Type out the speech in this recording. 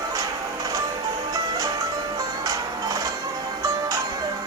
(no speech)